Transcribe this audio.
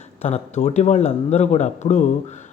తన తోటి వాళ్ళందరూ కూడా అప్పుడు.